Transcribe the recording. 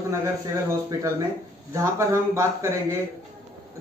नगर civil hospital में, जहां पर हम बात करेंगे।